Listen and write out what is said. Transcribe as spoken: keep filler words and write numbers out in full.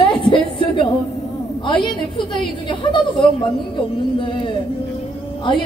재수가 없어. 아이엔에프제이 중에 하나도 너랑 맞는 게 없는데.